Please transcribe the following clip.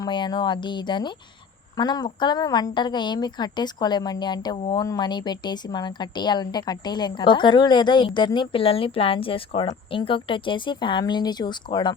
అయ్యాను అది ఇదని. మనం ఒక్కలమే ఒంటరిగా ఏమీ కట్టేసుకోలేమండి. అంటే ఓన్ మనీ పెట్టేసి మనం కట్టేయాలంటే కట్టేయలేం కదా. ఒకరు లేదా ఇద్దరిని పిల్లల్ని ప్లాన్ చేసుకోవడం. ఇంకొకటి వచ్చేసి ఫ్యామిలీని చూసుకోవడం.